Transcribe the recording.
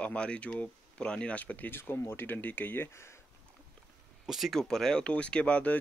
हमारी जो पुरानी नाशपाती है जिसको मोटी डंडी कहिए उसी के ऊपर है। तो इसके बाद।